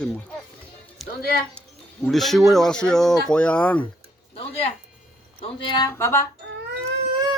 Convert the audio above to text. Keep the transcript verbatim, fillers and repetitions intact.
뭐. 동주야. 우리 시골에 왔어요. 고향. 동주야. 동주야, 봐봐.